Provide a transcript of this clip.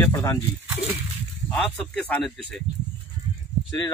प्रधान जी, आप सबके सानिध्य से श्री।